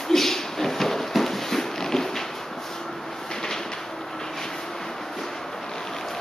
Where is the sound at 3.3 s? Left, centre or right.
Left.